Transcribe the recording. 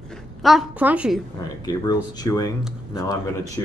Ah, crunchy. All right, Gabriel's chewing. Now I'm going to chew.